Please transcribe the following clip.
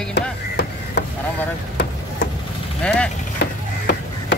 Gina. Bareng-bareng. Nek.